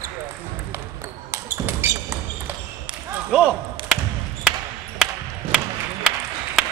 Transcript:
哟。